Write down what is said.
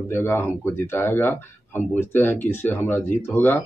देगा, हमको जिताएगा। हम बुझते हैं कि इससे हमारा जीत होगा।